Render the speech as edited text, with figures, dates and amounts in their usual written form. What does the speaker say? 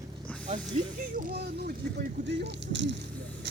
А звідки його, ну, типа, і куди його садити, бля?